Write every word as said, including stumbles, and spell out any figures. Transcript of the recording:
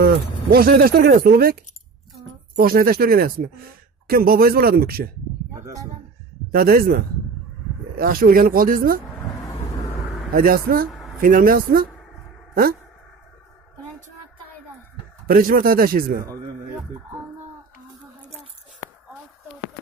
Moshina haydashni o'rganyapsizmi, Ulug'bek? Moshina haydashni o'rganyapsizmi? Kim, bobongiz bo'ladimi bu kishi? Dadangizmi? Yaxshi o'rganib qoldingizmi? Haydayapsizmi? Qiynalmayapsizmi? Ha? Birinchi marta haydashim. Birinchi marta haydashingizmi? Yo'q, oldin haydashdim. Oltita.